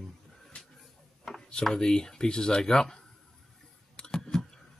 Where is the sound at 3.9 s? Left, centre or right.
Centre.